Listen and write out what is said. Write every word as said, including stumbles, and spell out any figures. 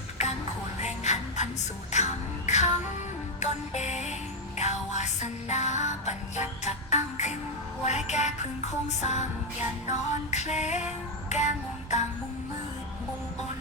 กันควรเร่งหันพันสู่ธรรมคำตนเองดาวาสนาบัญญัติจัดตั้งขึ้น ไว้แก้พึงโครงสร้างอย่านอนเคลงแก้มุมต่างมุมมืดมุมอ่อน